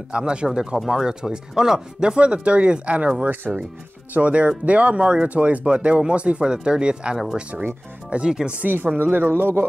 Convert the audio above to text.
I'm not sure if they're called Mario toys. Oh no, they're for the 30th anniversary. So they are Mario toys, but they were mostly for the 30th anniversary. As you can see from the little logo.